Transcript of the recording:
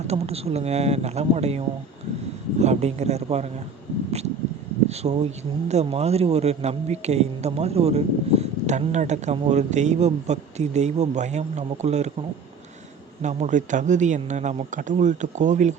மட்டும் சொல்லுங்கள், நலமடையும் அப்படிங்கிறாரு பாருங்க. ஸோ இந்த மாதிரி ஒரு நம்பிக்கை, இந்த மாதிரி ஒரு தன்னடக்கம், ஒரு தெய்வ பக்தி, தெய்வ பயம் நமக்குள்ளே இருக்கணும். நம்மளுடைய தகுதி என்ன, நம்ம கடவுள்கிட்ட கோவிலுக்கு.